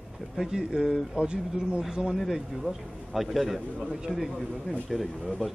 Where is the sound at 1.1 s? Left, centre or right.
Right.